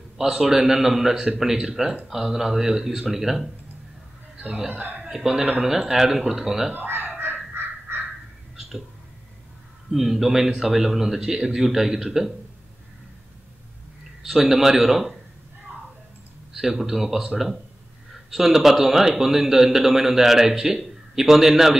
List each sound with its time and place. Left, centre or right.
0.2 s a man's voice: centre
4.4 s a man's voice: right
5.1 s a man's voice: centre
6.7 s crow: right
7.5 s fowl: right
8.5 s a sound: centre
9.9 s a man's voice: centre
14.5 s a man's voice: centre
16.5 s a man's voice: centre
18.3 s a man's voice: centre